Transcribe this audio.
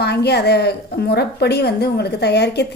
வாங்கி அதை முறைப்படி வந்து உங்களுக்கு தயாரிக்க.